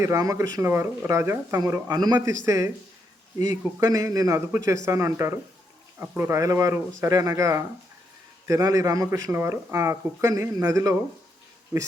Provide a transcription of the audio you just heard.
రామకృష్ణుల వారు, రాజా, తమరు అనుమతిస్తే ఈ కుక్కని నేను అదుపు చేస్తాను అంటారు. అప్పుడు రాయలవారు సరే అనగా తెనాలి రామకృష్ణుల వారు ఆ కుక్కని నదిలో.